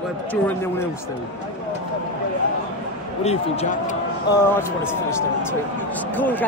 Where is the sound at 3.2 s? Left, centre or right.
Centre.